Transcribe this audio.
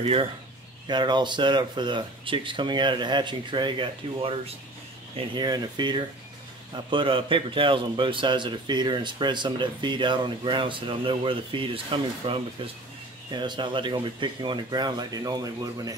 Here, got it all set up for the chicks coming out of the hatching tray. Got two waters in here and a feeder. I put paper towels on both sides of the feeder and spread some of that feed out on the ground so they'll know where the feed is coming from, because it's not like they're going to be picking on the ground like they normally would when they